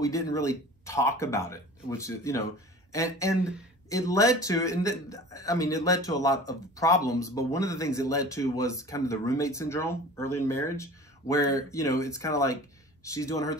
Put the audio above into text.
We didn't really talk about it, which, you know, and it led to, I mean, it led to a lot of problems, but one of the things it led to was kind of the roommate syndrome early in marriage, where, you know, it's kind of like she's doing her